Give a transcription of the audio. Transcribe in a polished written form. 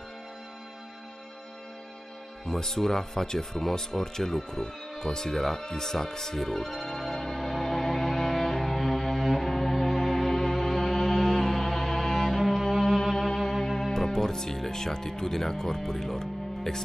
Măsura face frumos orice lucru, considera Isaac Sirul. Proporțiile și atitudinea corpurilor.